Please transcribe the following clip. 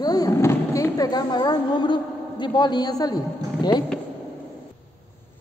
Ganha quem pegar maior número de bolinhas ali, ok?